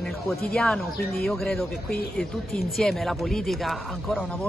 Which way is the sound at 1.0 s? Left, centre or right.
Left.